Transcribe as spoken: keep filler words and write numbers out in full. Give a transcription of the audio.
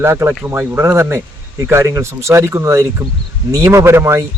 ജില്ലാ കളക്ടറുമായി ഉടനെ തന്നെ ഈ കാര്യങ്ങൾ സംസാരിക്കുന്നതായിരിക്കും. നിയമപരമായി.